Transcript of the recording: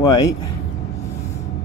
Wait.